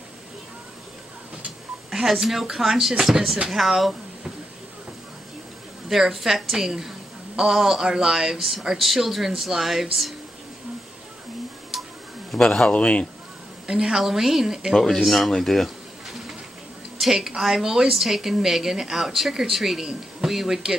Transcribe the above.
Has no consciousness of how they're affecting all our lives, our children's lives. What about Halloween? And Halloween, what would you normally do? I've always taken Megan out trick-or-treating. We would get